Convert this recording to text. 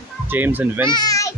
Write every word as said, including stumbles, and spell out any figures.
James and Vince.